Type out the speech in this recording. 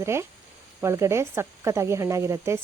ಒಳಗಡೆ ಸಖತ್ತಾಗಿ ಹಣ್ಣಾಗಿರುತ್ತೆ.